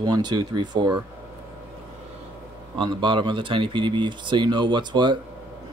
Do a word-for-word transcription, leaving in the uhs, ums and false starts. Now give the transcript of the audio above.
One, two, three, four on the bottom of the tiny P D B, so you know what's what.